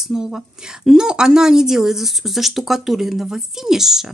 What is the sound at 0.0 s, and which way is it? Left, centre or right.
Speech, centre.